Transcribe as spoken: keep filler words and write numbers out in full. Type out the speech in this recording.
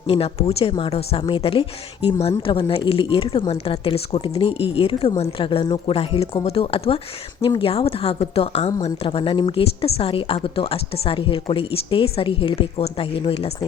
ಇನ್ನು ಪೂಜೆ ಮಾಡೋ ಸಮಯದಲ್ಲಿ ಈ ಮಂತ್ರವನ್ನು ಇಲ್ಲಿ ಎರಡು ಮಂತ್ರ ತಿಳಿಸ್ಕೊಟ್ಟಿದ್ದೀನಿ. ಈ ಎರಡು ಮಂತ್ರಗಳನ್ನು ಕೂಡ ಹೇಳ್ಕೊಬೋದು, ಅಥವಾ ನಿಮ್ಗೆ ಯಾವ್ದು ಆಗುತ್ತೋ ಆ ಮಂತ್ರವನ್ನು ನಿಮ್ಗೆ ಎಷ್ಟು ಸಾರಿ ಆಗುತ್ತೋ ಅಷ್ಟು ಸಾರಿ ಹೇಳ್ಕೊಳ್ಳಿ. ಇಷ್ಟೇ ಸಾರಿ ಹೇಳಬೇಕು ಅಂತ ಏನೂ ಇಲ್ಲ ಸ್ನೇಹಿತರೆ.